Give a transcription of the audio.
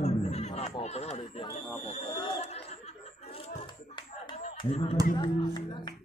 Ora apa-apa, ora apa-apa. Terima kasih.